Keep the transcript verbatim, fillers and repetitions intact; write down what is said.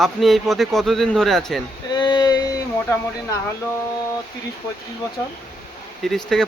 আপনি এই পথে কতদিন ধরে আছেন? এই মোটামুটি না হলেও তিরিশ পঁয়ত্রিশ বছর। তিরিশ থেকে।